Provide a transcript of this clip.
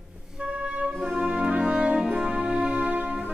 (no speech)